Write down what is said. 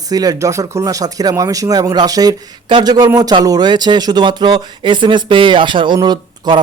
সিলেট, যশোর, খুলনা, সাতক্ষীরা, ময়মনসিংহ এবং রাজশাহীর কার্যক্রম চালু রয়েছে। শুধুমাত্র SMS পেয়ে আসার অনুরোধ করা।